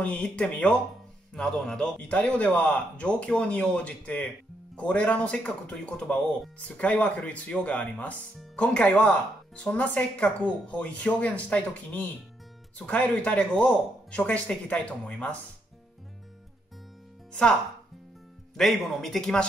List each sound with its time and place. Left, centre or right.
0.0 s speech: left
1.6 s speech: centre
2.0 s speech: left
18.6 s speech: centre